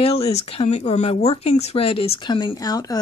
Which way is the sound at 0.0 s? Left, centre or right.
Left.